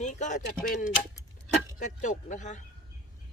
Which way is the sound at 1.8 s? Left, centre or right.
Left.